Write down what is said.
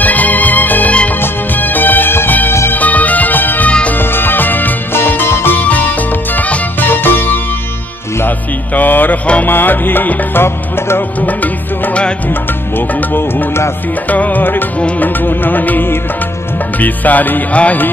লাচিতৰ সমাধি শব্দ শুনিছো আজি, বহু বহু লাচিতৰ গুণগুণনিৰ বিচাৰি আহি।